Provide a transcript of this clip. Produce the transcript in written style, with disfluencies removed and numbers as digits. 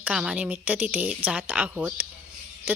कामानिमित्त तिथे जात आहोत. तर.